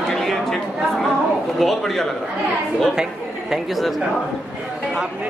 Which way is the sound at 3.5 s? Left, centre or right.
Centre.